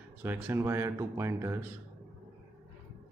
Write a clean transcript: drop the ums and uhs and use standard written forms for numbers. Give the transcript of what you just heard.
So x and y are two pointers.